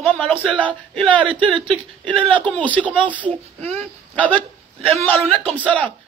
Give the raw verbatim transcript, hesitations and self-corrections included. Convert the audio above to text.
Comment Malox est là, il a arrêté les trucs, il est là comme aussi comme un fou, hmm, avec les malhonnêtes comme ça là.